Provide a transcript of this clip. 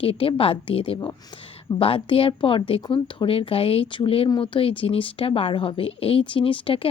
কেটে বাদ দিয়ে দেব। বাদ দেওয়ার পর দেখুন থোড়ের গায়ে এই চুলের মতো এই জিনিসটা বার হবে। এই জিনিসটাকে